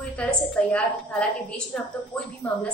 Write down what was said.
पूरी तरह से तैयार है। हालांकि देश में अब तक कोई भी मामला।